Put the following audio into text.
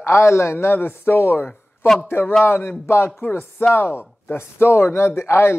Island, not the store. Fucked around and bought Curaçao. The store, not the island.